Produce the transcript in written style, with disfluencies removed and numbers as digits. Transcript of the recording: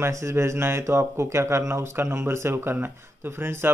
Message भेजना है तो आपको क्या करना है, उसका नंबर सेव करना है। तो फ्रेंड्स,